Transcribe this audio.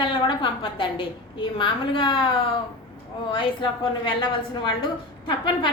కూడా పంపొద్దండి. ఈ మామూలుగా వయసులో కొన్ని వెళ్ళవలసిన వాళ్ళు తప్పని.